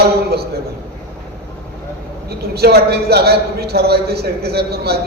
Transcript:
येऊन बसले म्हणजे ही तुमच्या वाट्याची जागा आहे, तुम्हीच ठरवायचे. शेळके साहेब तर माहिती.